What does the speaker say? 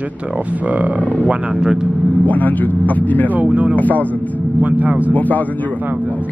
Of 100. 100? You mean No. 1,000? 1,000. 1,000 euro. 1,000.